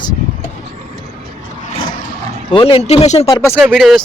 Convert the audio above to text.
Only intimation పర్పస్గా video.